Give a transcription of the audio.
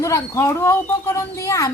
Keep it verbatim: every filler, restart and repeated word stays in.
বন্ধুরা, ঘরোয়া উপকরণ দিয়ে।